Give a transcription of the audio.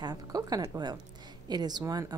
Have coconut oil. It is one of